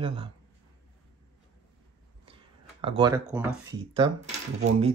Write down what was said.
Olha lá. Agora, com uma fita, eu vou